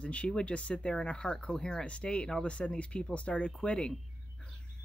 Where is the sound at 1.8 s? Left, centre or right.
Left.